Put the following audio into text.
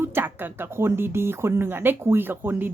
จักกับคนดีๆ คนหนึ่งอะได้คุยกับคนดี